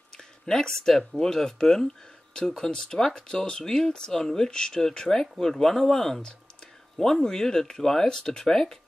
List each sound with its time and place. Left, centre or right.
0.2 s speech: centre
4.5 s speech: centre